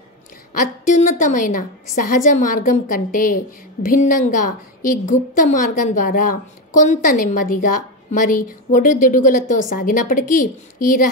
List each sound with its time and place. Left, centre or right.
0.6 s a woman's voice: left